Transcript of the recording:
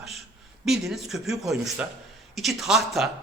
Bildiğiniz köpüğü koymuşlar. İçi tahta.